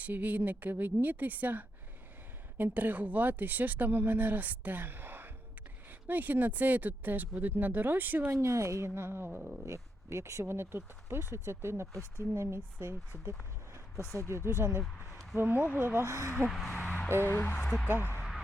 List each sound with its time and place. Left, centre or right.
0.0 s speech: right
8.4 s a woman's voice: right
9.6 s speech: right
10.4 s a woman's voice: right
13.7 s vehicle: right
14.2 s a woman's voice: right
14.8 s a sound: centre
15.4 s speech: right
16.0 s speech: right
16.5 s speech: centre
17.1 s speech: right
17.6 s speech: centre
17.8 s speech: right
18.2 s a sound: centre